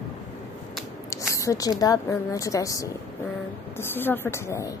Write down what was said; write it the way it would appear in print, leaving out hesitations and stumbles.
Switch it up and let you guys see. And this is all for today.